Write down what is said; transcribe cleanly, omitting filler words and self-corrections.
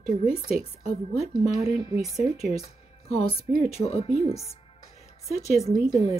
Characteristics of what modern researchers call spiritual abuse, such as legalism.